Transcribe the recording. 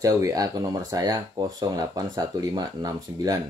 WA ke nomor saya 081569.